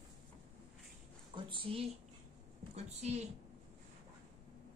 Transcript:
Kutsi. Kutsi.